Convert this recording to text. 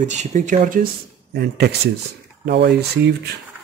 With shipping charges and taxes. Now I received.